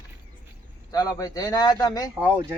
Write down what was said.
ચાલો ભાઈ, જઈને આયા તમે? આવો.